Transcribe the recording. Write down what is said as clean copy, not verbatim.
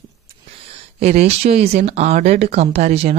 A ratio is an ordered comparison.